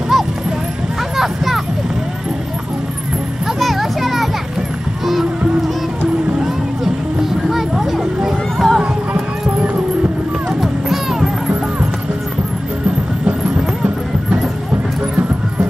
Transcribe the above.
Wait, I messed up. Okay, let's try that again. And 2, 1, 2, 3, 4.